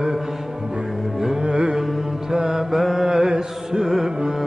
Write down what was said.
Gülün tebessümü.